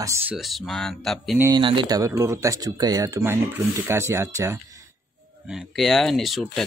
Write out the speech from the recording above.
Asus, mantap. Ini nanti dapat peluru tes juga ya, cuma ini belum dikasih aja. Nah, oke ya, ini sudah.